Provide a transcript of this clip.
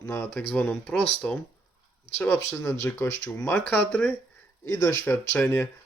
Na tak zwaną prostą, trzeba przyznać, że Kościół ma kadry i doświadczenie.